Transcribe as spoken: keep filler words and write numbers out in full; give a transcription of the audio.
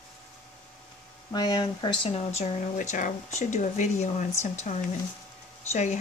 My own personal journal, which I should do a video on sometime and show you.